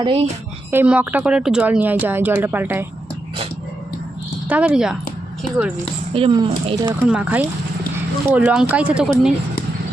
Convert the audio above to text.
আর এই মগটা করে একটু জল নিয়ে আয়, যা, জলটা পাল্টায়, তাড়াতাড়ি যা। কি করবি? এটা এখন মাখাই। ও লঙ্কাই তো তোকে নেই।